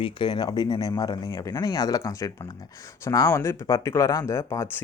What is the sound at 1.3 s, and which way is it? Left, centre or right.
Speech, left.